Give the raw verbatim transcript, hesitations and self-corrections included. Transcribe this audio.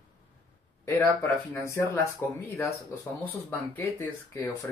Era para financiar las comidas, los famosos banquetes que ofrecía.